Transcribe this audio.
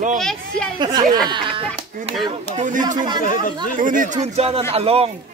Tuni chun caan an a lawng.